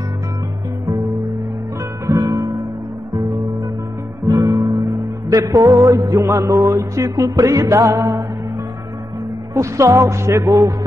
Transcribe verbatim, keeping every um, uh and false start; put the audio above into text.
Depois de uma noite comprida, o sol chegou.